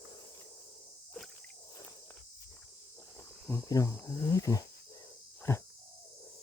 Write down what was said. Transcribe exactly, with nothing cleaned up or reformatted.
พี่น้องเอ้ยพี่น้อง